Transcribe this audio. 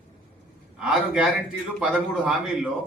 6 గ్యారంటీలు 13 హామీల్లో.